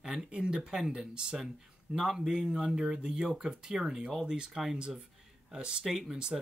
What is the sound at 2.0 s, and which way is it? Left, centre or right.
Speech, centre.